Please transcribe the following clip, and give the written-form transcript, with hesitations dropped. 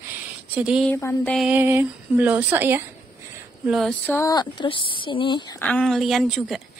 Jadi pantai Blosok ya. Blosok, terus ini Anglian juga.